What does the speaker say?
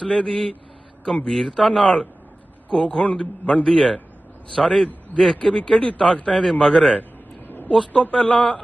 مسئلے دی گمبھیرتا نال گھوکھ ہون بندی ہے، سارے دیکھ کے وی کیہڑی طاقتاں ایہدے مگر ہے۔ اس توں پہلاں۔